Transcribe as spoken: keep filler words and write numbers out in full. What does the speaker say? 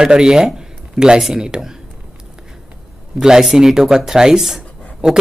और ये है ग्लाइसिनीटो, ग्लाइसिनीटो का थ्राइस। ओके।